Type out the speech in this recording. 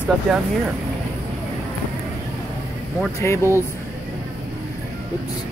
Stuff down here. More tables. Oops.